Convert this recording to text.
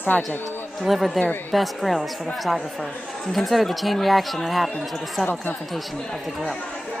Project delivered their best grills for the photographer and considered the chain reaction that happens with a subtle confrontation of the grill.